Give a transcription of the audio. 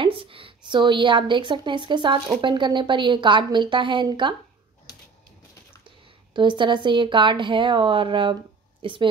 सो ये आप देख सकते हैं, इसके साथ ओपन करने पर ये कार्ड मिलता है इनका। तो इस तरह से ये कार्ड है और इसमें।